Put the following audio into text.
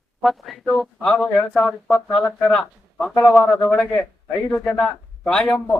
25/6/2024ರ ಮಂಗಳವಾರದ ಒಳಗೆ ಐದು ಜನ ಕಾಯಂ.